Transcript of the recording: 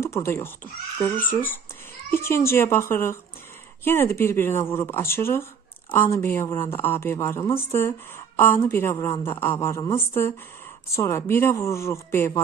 Burada yoxdur. Görürsünüz? İkinciyə baxırıq. Yenə də bir-birinə vurub açırıq. A-nı B-yə vuranda AB varımızdır. A-nı 1-ə vuranda A varımızdır. Sonra 1-ə vururuq, B.